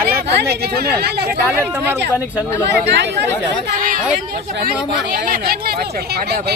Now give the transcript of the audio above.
કાલે જ તમને કીધું ને કે કાલે જ તમારું કનેક્શન લગભગ થઈ જશે. વરસાદનું પાણી આવ્યું ને પાછળ ખાડા.